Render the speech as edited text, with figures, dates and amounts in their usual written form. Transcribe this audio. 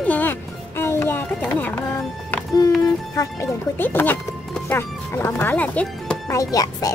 Nha. Ai da, có chỗ nào không? Thôi bây giờ mình khui tiếp đi nha. Rồi, lộn mở lên chứ. Bây giờ sẽ.